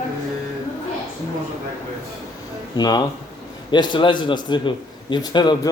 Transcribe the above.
Może tak być. No. Jeszcze leży na strychu, nieprzerobiony.